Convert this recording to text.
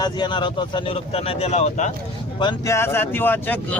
आज येणार होतो असा निरोप त्यांना दिला होता, पण त्या जातीवाचक.